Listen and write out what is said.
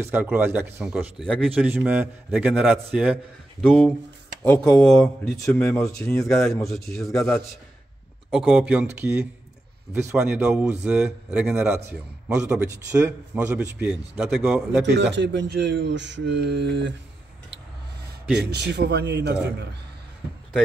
Skalkulować, jakie są koszty. Jak liczyliśmy regenerację, dół około liczymy, możecie się nie zgadzać, możecie się zgadzać, około piątki wysłanie dołu z regeneracją. Może to być 3, może być 5. Dlatego lepiej raczej będzie już 5. Szlifowanie i nadwymiar. Tak.